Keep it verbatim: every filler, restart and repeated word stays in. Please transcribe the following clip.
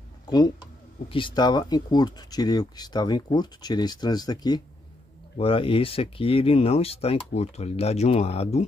Com o que estava em curto. Tirei o que estava em curto, tirei esse transistor aqui. Agora esse aqui ele não está em curto, ele dá de um lado.